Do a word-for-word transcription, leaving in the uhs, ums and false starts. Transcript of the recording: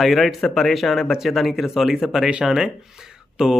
Thyroid से परेशान है, बच्चेदानी की रसौली से परेशान है, तो।